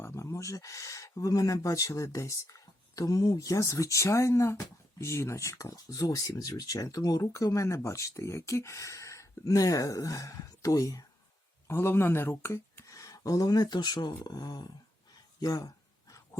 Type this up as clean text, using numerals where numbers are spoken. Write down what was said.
Може, ви мене бачили десь. Тому я звичайна жіночка, зовсім звичайна. Тому руки у мене, бачите, які не той. Головне не руки. Головне то, що я.